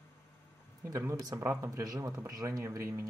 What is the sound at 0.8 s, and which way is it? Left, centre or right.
Speech, right.